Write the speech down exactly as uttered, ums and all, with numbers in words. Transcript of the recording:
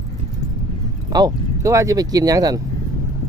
เอ้าคือว่าจะไปกินหยังสัน